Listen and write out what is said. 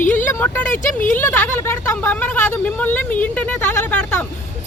ఇల్లు ముట్టడిచ్చి మీ ఇల్లు తగల పెడతాం, బొమ్మను కాదు మిమ్మల్ని మీ ఇంటినే తగల పెడతాం.